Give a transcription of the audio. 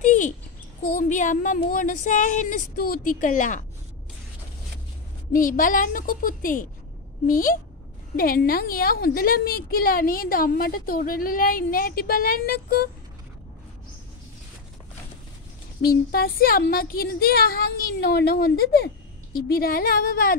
කූඹි අම්මා මුවන සෑහෙන ස්තුති කළා. මේ බලන්නකො පුතේ. මේ දැන් නම් එයා හොඳ ළමයෙක් වෙලා නේද? අම්මට තොරලලා ඉන්න හැටි බලන්නකෝ. මින් පස්සේ අම්මා කියන දේ අහන් ඉන්න ඕන හොඳද? ඉබිරාල අවවාද.